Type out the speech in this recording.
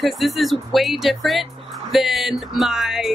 Because this is way different than my